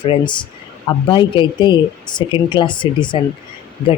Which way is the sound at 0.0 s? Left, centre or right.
Centre.